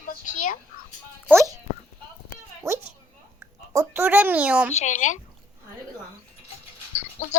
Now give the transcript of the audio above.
Bakayım. Oy. Oy. Oturamıyorum. Şöyle. Harbi lan.